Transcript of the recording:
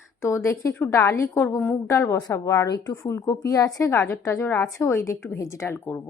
তো দেখি একটু ডালই করবো, মুগ ডাল বসাবো, আর একটু ফুলকপি আছে, গাজর টাজর আছে, ওই দিয়ে একটু ভেজ ডাল করব।